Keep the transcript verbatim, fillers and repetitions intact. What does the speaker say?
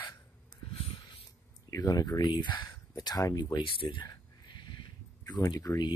You're gonna grieve the time you wasted. You're going to grieve.